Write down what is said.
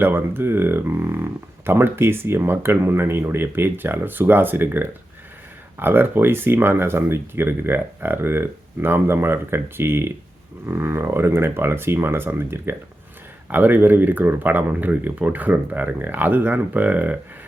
வந்து தமிழ் தேசிய மக்கள் முன்னணியினுடைய பேச்சாளர் சுகாஸ் இருக்கிறார். அவர் போய் சீமானை சந்திச்சிருக்கிறார். நாம் தமிழர் கட்சி ஒருங்கிணைப்பாளர் சீமானை சந்திச்சிருக்கார். அவர் இவர் இருக்கிற ஒரு படம் ஒன்று இருக்குது, போட்டு பாருங்க. அதுதான் இப்போ.